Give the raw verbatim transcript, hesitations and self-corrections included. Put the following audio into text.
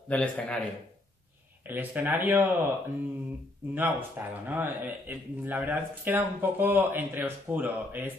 Del escenario. El escenario mm, no ha gustado, ¿no? Eh, eh, la verdad es que queda un poco entre oscuro. Es